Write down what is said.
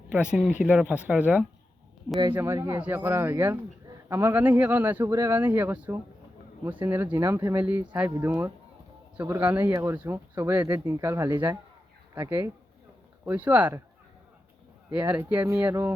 প্ৰাচীন শিলৰ ভাস্কৰ্য। গাইছ, আমাৰ সেৱা চিয়া কৰা হৈ গ'ল। আমাৰ কাৰণে সেৱা কৰা নাই, চবৰে কাৰণে সেৱা কৰিছোঁ। মোৰ চেনেলত যিমান ফেমিলি চাই ভিডিঅ' মোৰ, চবৰ কাৰণে সেৱা কৰিছোঁ। চবৰে এতিয়া দিনকাল ভালেই যায়, তাকেই কৈছোঁ। আৰু এতিয়া আমি আৰু।